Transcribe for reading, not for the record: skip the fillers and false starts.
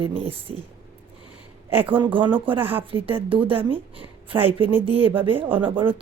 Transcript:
নিয়েছি। এখন ঘন করা হাফ লিটার দুধ আমি ফ্রাই প্যানে দিয়ে এভাবে অনবরত।